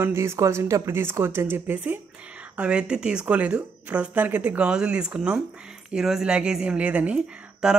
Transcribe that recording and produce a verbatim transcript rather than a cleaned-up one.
తీసుకోవాల్సి ఉంటే అప్పుడు తీసుకోవచ్చు అని చెప్పేసి అవైతే తీసుకోలేదు. ప్రస్తుతానికైతే గాజులు తీసుకున్నాం, ఈరోజు లగేజ్ ఏం లేదని. తర్వాత.